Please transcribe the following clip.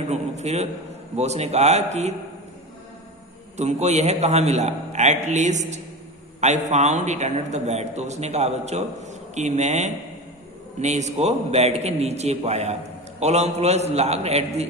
फिर बॉस ने कहा कि तुमको यह कहाँ मिला? At least I found it under the bed. तो उसने कहा बच्चों कि मैंने इसको बेड के नीचे पाया। All employees laughed at the